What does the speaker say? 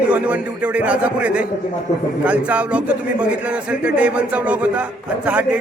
हनुमान दिवटेवाडी राजापूर येथे. कालचा व्लॉग जर तुम्ही बघितला नसेल तर डे 1चा व्लॉग होता, आजचा हा डे.